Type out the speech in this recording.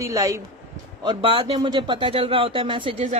Live, और बाद में मुझे पता चल रहा होता है मैसेजेस।